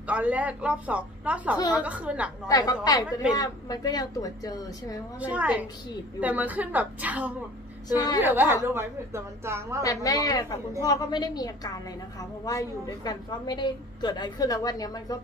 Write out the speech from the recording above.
ตอนแรกรอบสองมันก็คือหนักน้อย แต่ก็แปลกตรงที่ว่ามันก็ยังตรวจเจอใช่ไหมว่ามันเป็นขีดอยู่ แต่มันขึ้นแบบจางแบบ ใช่ พี่เดี๋ยวก็ถ่ายรูปไว้แต่มันจางมาก แต่แม่กับคุณพ่อก็ไม่ได้มีอาการอะไรนะคะ เพราะว่าอยู่ด้วยกันก็ไม่ได้เกิดอะไรขึ้นแล้ววันเนี้ยมันก็